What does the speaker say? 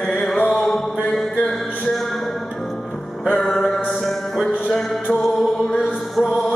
Old pink and chip. Her accent, which I'm told is broad.